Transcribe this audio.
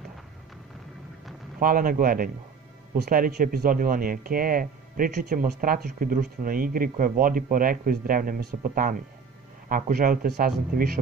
Hvala na gledanju. U sledećoj epizodi Laniakee pričat ćemo o strateškoj društvenoj igri koja vodi poreklo iz drevne Mesopotamije. Ako želite saznati više.